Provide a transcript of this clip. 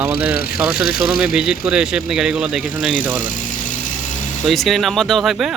আমাদের সরাসরি শোরুমে ভিজিট করে এসে আপনি গাড়িগুলো দেখে শুনে নিতে পারবেন। তো স্ক্রিনে নাম্বার দেওয়া থাকবে।